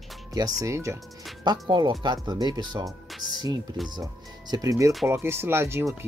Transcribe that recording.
Que acende, ó. Para colocar também, pessoal, simples, ó. Você primeiro coloca esse ladinho aqui.